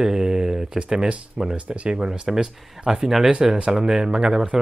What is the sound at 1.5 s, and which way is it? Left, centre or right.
Speech, right.